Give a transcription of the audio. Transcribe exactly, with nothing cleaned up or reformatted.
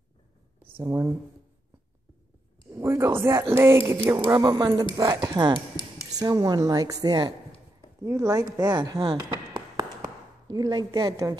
Someone wiggles that leg if you rub 'em on the butt, huh? Someone likes that. You like that, huh? You like that, don't